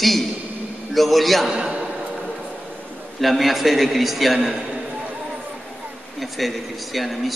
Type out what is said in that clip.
Sì, lo vogliamo. La mia fede cristiana mi.